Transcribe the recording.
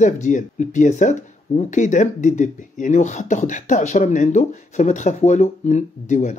ديال البياسات وكيدعم DDP، يعني واخا تاخذ حتى 10 من عنده فما تخاف والو من الديوانه.